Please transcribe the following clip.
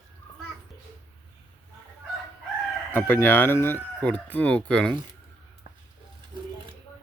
അപ്പം ഞാനൊന്ന് കൊടുത്തു നോക്കുകയാണ്.